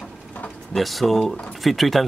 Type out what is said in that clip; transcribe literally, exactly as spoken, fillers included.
They're so feed three times.